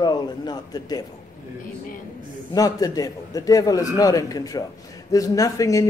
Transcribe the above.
And not the devil. Amen. Not the devil. The devil is not in control. There's nothing in